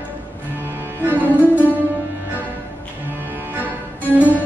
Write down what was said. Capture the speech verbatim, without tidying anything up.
(no speech)